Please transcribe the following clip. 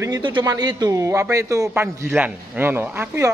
Itu cuman itu, apa itu panggilan ngono. Aku ya.